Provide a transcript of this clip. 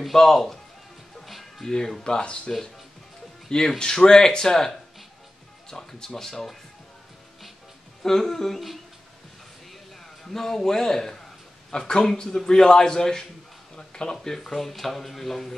Ball. You bastard. You traitor! Talking to myself. No way. I've come to the realisation that I cannot be at Crawley Town any longer.